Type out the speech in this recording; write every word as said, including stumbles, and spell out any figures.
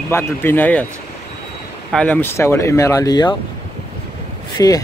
بعض البنايات على مستوى الإميرالية فيه.